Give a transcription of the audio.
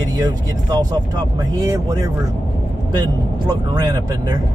Videos, get the thoughts off the top of my head, whatever's been floating around up in there.